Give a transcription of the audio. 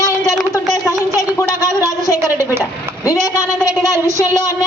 అన్యాయం జరుగుతుంటే సహించేది కూడా కాదు రాజశేఖర రెడ్డి బిడ్డ. వివేకానంద రెడ్డి గారి విషయంలో.